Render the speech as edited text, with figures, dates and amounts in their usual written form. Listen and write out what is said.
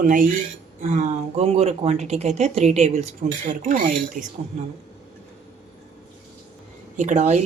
ఈ గోంగూర క్వాంటిటీకి అయితే 3 టేబుల్ స్పూన్స్ వరకు ఆయిల్ తీసుకుంటున్నాను. ఇక్కడ ఆయిల్.